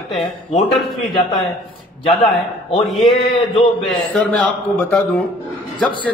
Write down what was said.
हैं, वोटर्स भी जाता है, ज्यादा है। और ये जो सर मैं आपको बता दूं, जब से।